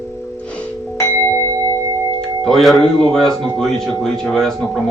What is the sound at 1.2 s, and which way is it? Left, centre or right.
Tubular bells, left.